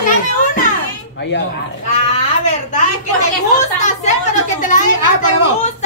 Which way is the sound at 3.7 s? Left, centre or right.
Left.